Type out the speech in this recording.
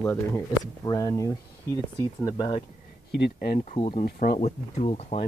Leather in here. It's brand new. Heated seats in the back, heated and cooled in front with dual climate.